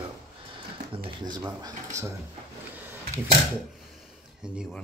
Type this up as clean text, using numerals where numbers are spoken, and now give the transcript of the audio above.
The mechanism up. So if you put a new one.